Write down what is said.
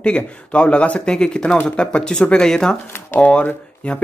ठीक है, तो आप लगा सकते हैं कि कितना हो सकता है। 25 रुपये का ये था और यहाँ पे।